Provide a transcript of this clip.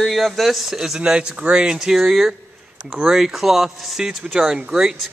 Interior of this is a nice gray interior, gray cloth seats which are in great